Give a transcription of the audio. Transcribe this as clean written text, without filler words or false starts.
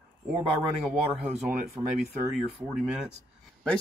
or by running a water hose on it for maybe 30 or 40 minutes.